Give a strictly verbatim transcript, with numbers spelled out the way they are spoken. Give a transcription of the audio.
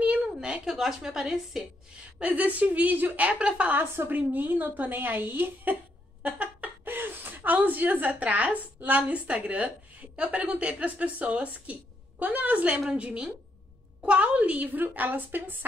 Né, que eu gosto de me aparecer. Mas este vídeo é pra falar sobre mim, não tô nem aí. Há uns dias atrás, lá no Instagram, eu perguntei pras pessoas que, quando elas lembram de mim, qual livro elas pensavam.